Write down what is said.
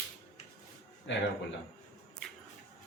11 করলাম।